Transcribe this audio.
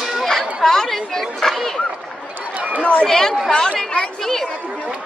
Stand proud in your team. No, stand proud in your team.